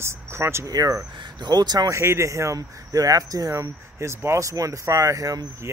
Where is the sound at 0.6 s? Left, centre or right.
Right.